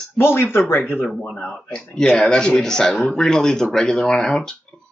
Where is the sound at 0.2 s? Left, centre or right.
Left.